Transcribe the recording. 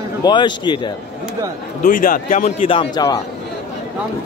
বয়স কি এটা? দুই দাঁত। কেমন কি দাম চাওয়া?